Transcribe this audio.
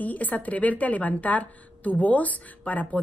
Es atreverte a levantar tu voz para poder.